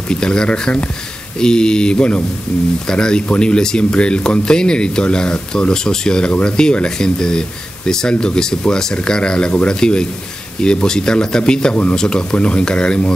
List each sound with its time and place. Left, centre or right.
0.1 s speech: centre